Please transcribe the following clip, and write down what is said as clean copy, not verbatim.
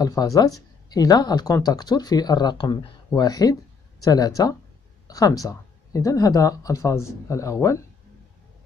الفازات إلى ال contacteur في الرقم 1 3 5. إذن هذا ال phase الأول.